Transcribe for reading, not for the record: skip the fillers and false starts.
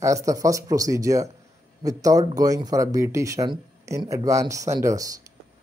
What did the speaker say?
as the first procedure without going for a BT shunt in advanced centers.